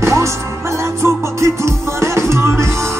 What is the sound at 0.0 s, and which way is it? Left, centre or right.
Music, right.